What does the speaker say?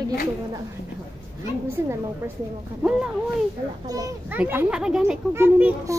Lagi ko nga na. Basta na long first name ka. Wala, oy. Wala ka lang. Nag-ana ra gani ko ginunita.